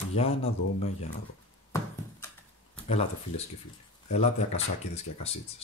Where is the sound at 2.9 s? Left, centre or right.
Centre.